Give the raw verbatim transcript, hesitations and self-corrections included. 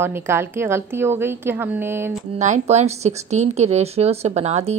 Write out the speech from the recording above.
और निकाल के गलती हो गई कि हमने nine point sixteen के रेशियो से बना दी।